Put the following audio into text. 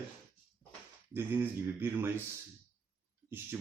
Dediğiniz gibi 1 Mayıs İşçi